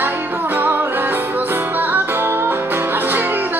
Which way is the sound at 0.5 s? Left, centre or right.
Right.